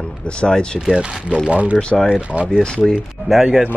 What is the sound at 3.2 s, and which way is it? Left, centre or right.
Speech, centre.